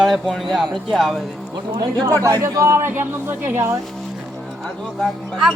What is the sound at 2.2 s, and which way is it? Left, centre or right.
A man's voice, right.